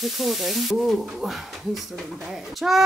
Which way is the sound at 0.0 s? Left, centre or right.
Centre.